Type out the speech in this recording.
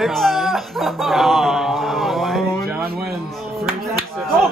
John wins.